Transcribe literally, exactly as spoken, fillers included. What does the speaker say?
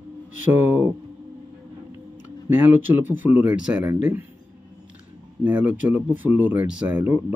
So నేల వచ్చేలోపు full red soil అండి. నేల వచ్చేలోపు full red soil.